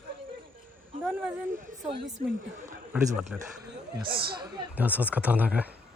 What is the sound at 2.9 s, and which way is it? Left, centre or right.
Speech, centre.